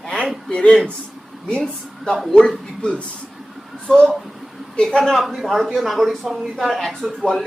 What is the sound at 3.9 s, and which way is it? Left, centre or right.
Speech, centre.